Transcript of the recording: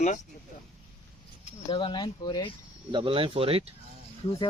9948. 9948. 27.